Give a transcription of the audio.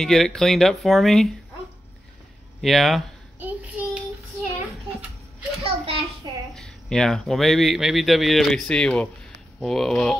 You get it cleaned up for me? Yeah. Yeah. Well, maybe WWC will.